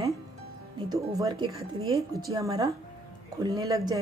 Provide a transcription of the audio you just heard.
नहीं तो ओवर के खातिर ये गुजिया हमारा खुलने लग जाए।